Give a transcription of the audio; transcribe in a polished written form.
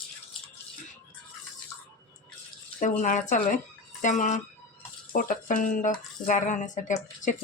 तर उन्हाळा चालू आहे, त्यामुळं पोटात थंड गार राहण्यासाठी आपण चटणी.